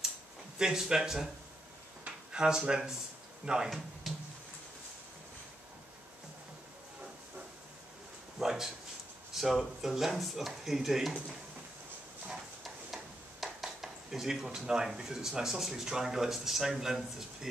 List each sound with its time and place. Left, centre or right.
0.6 s speech: centre
2.0 s a sound: centre
3.4 s speech: centre
4.1 s a sound: centre
8.4 s speech: centre
12.3 s speech: centre